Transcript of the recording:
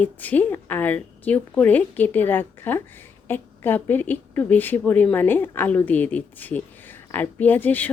নিচ্ছি আর কিউব করে কেটে রাখা 1 কাপের একটু বেশি পরিমাণে আলু দিয়ে দিচ্ছি। আর পেঁয়াজের।